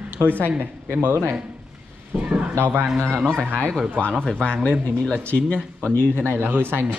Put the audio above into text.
Hơi xanh này, cái mớ này. Đào vàng nó phải hái quả nó phải vàng lên thì mới là chín nhá. Còn như thế này là hơi xanh này.